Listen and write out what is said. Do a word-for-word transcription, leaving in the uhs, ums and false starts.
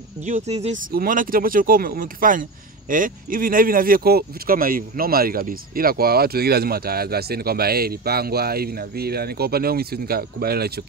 Do you see this? Umeona kitu ambacho ulikuwa ume- umekifanya eh, hivi na hivi na vile, kwa vitu kama hivyo normally kabisa. Ila kwa watu wengine lazima wataunderstand kwamba eh, ilipangwa hivi na vile. Yani kwa upande wangu mimi siwezi nikakubaliana na hicho.